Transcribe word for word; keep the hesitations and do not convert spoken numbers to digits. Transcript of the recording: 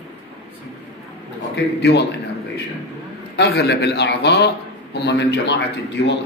Okay، dual innervation. أغلب الأعضاء هم من جماعة ال dual.